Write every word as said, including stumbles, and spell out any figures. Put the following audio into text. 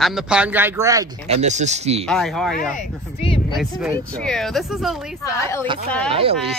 I'm the pond guy, Greg, and this is Steve. Hi, how are you? Hi, Steve, good to meet Nice to meet you. This is Elisa. Hi, Elisa. Hi, Elisa.